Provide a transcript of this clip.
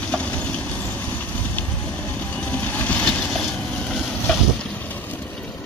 (no speech)